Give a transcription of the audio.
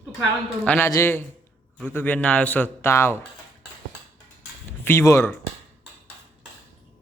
તું ખાવાનું કરું. અને આજે ઋતુબેનના આવ્યો છે તાવ, ફીવર.